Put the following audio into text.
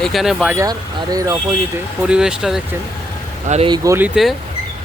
এখানে বাজার, আর এর অপোজিটে পরিবেশটা দেখছেন। আর এই গলিতে।